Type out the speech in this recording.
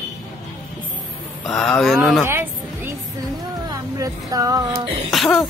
हेर्नु न। हाम्रो त।